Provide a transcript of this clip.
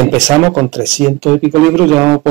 Empezamos con 300 y pico libros, ya vamos por